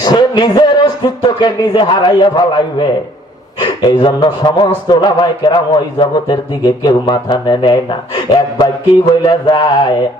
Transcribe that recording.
সে নিজের অস্তিত্বকে নিজে হারাইয়া ফেলাইবে। এই জন্য সমস্ত ওলামায়ে কেরাম ওই জগতের দিকে কেউ মাথা নেয় না। এক বাক্যেই বইলা যায়।